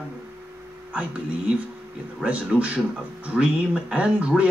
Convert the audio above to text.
I believe in the resolution of dream and reality.